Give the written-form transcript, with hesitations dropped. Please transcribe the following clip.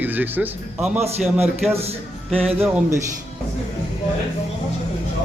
Gideceksiniz? Amasya Merkez PHD 15.